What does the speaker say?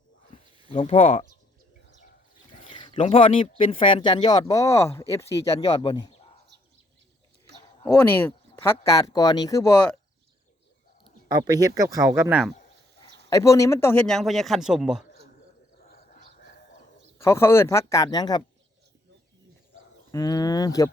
หลวงพ่อ หลวงพ่อนี่เป็นแฟนจารย์ยอดบ่ FC จารย์ยอดบ่นี่ โอ้ นี่ผักกาดกอนี่คือบ่เอาไปเฮ็ดกับข้าวกับน้ำ ไอ้พวกนี้มันต้องเฮ็ดหยังพ่อใหญ่ คั้นส้มบ่ เขาเอิ้นผักกาดหยังครับ เขียว